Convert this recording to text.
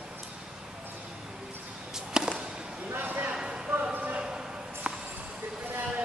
ดีมากแก้มซุปเปอร์ลูกเนี้ย10 คะแนนเลย